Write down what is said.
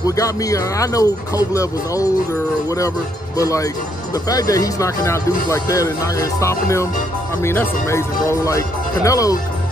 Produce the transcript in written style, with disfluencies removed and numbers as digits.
What got me, I know Kovalev was old or whatever, but like the fact that he's knocking out dudes like that and not stopping them, I mean, that's amazing, bro. Like Canelo.